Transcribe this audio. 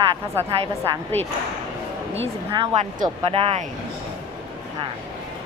สตร์ภาษาไทยภาษาอังกฤษ 25 วันจบก็ได้ ค่ะ